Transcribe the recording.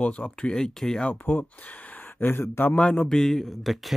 Up to 8K output. That might not be the case.